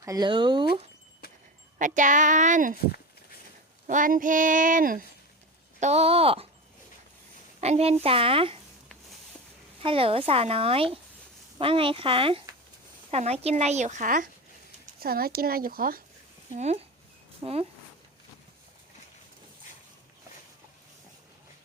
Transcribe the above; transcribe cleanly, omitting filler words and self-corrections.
ฮัลโหล พระจันทร์ วันเพ็ญ โต วันเพ็ญจ๋า ฮัลโหลสาวน้อย ว่าไงคะ สาวน้อยกินอะไรอยู่คะ สาวน้อยกินอะไรอยู่คะ หืม หืม